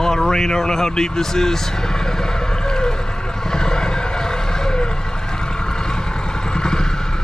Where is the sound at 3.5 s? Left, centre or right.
Centre.